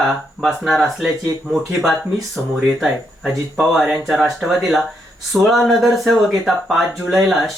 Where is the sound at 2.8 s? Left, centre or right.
Centre.